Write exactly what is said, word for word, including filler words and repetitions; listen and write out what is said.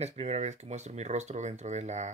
Es primera vez que muestro mi rostro dentro de la